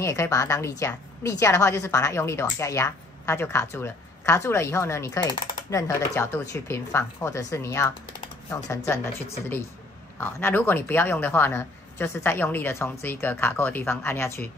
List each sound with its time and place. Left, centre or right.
0.0 s speech: centre
10.1 s speech: centre